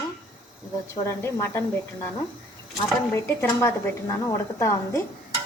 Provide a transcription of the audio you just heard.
ఇగో చూడండి, మటన్ పెట్టున్నాను. మటన్ పెట్టి తిరంబాత పెట్టున్నాను, ఉడుకుతూ ఉంది.